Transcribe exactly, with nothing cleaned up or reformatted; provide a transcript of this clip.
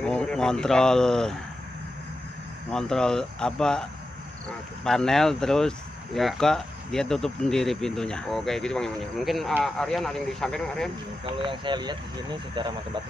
Ngontrol ngontrol apa panel, terus Ya. buka, dia tutup sendiri pintunya. Oke, gitu Bang Iman ya. Mungkin uh, Aryan ada yang disampaikan, Aryan? Kalau yang saya lihat di sini secara mata batin.